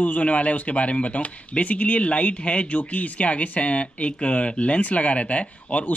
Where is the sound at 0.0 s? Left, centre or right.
Left.